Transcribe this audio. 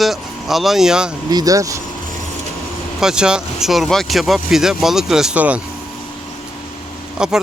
Alanya Lider Paça Çorba Kebap Pide Balık Restoran.